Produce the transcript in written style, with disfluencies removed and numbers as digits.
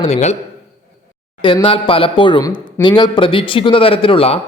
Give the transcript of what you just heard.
നിങ്ങൾ. എന്നാൽ പലപ്പോഴും നിങ്ങൾ പ്രതീക്ഷിക്കുന്ന തരത്തിലുള്ള